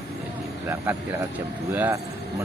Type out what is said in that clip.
Jadi berangkat kira-kira jam 2.